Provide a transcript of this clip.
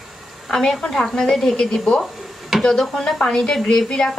আমি এখন ঢাকনা দিয়ে ঢেকে দিব যতক্ষণ না পানিটা গ্রেভির আকার।